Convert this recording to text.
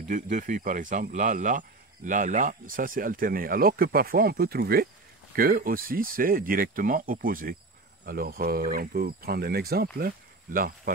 Deux feuilles par exemple, là, là, là, là, ça c'est alterné. Alors que parfois on peut trouver que aussi c'est directement opposé. Alors on peut prendre un exemple, hein. Là, par